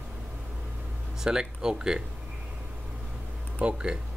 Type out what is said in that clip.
Select OK. OK.